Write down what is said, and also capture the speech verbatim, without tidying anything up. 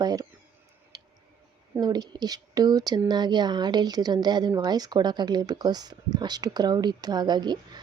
ನೋಡಿ ಎಷ್ಟು ಚೆನ್ನಾಗಿ ಹಾಡು ಹೇಳ್ತಿದ್ರು ಅಂದರೆ ಅದನ್ನು ವಾಯ್ಸ್ ಕೊಡೋಕ್ಕಾಗಲಿಲ್ಲ, because ಅಷ್ಟು ಕ್ರೌಡ್ ಇತ್ತು ಹಾಗಾಗಿ.